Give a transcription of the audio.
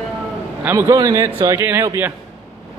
I'm recording it, so I can't help you.